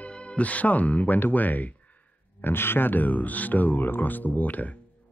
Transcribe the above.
The sun went away, and shadows stole across the water.